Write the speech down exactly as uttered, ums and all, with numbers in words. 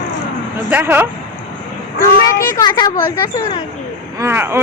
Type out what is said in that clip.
দেখো। তোমরা কি কথা বলতেছো নাকি? আহ,